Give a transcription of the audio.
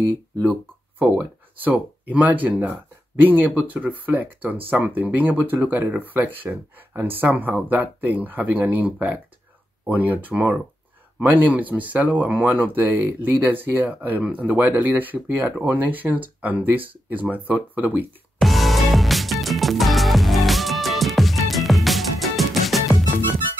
Look forward. So imagine that, being able to reflect on something, being able to look at a reflection and somehow that thing having an impact on your tomorrow. My name is Miselo. I'm one of the leaders here and the wider leadership here at All Nations, and this is my thought for the week.